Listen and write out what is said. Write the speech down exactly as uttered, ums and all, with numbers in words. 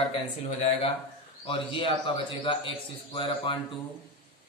Cancel हो जाएगा और ये आपका बचेगा x square upon two.